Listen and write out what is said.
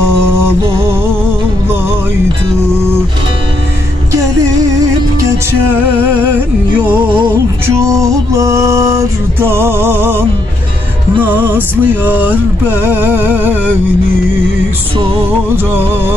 Olaydı. Gelip geçen yolculardan nazlı yar beni sorar.